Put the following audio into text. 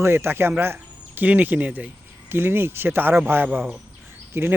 হয়ে তাকে আমরা ক্লিনিকে নিয়ে যাই। ক্লিনিক সে তো আরও ভয়াবহ। ক্লিনিক।